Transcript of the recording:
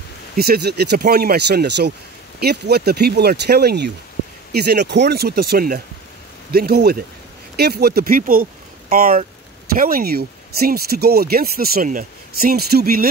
He says, it's upon you my sunnah. So if what the people are telling you is in accordance with the sunnah, then go with it. If what the people are telling you seems to go against the sunnah, seems to belittle